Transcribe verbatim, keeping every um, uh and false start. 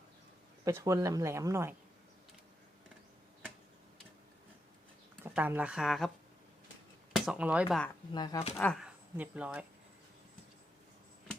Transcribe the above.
ไปทวนแหลมๆหน่อย ก็ตามราคาครับ สองร้อย บาทนะครับ อ่ะ เรียบร้อย